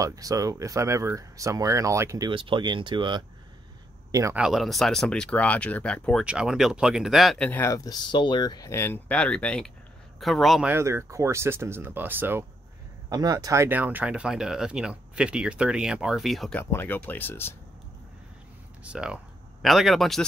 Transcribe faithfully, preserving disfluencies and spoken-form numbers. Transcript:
So if I'm ever somewhere and all I can do is plug into a you know, outlet on the side of somebody's garage or their back porch, I wanna be able to plug into that and have the solar and battery bank cover all my other core systems in the bus. So I'm not tied down trying to find a, a you know, fifty or thirty amp R V hookup when I go places. So now that I got a bunch of this